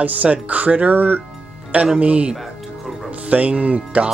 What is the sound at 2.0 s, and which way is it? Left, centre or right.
Speech, right.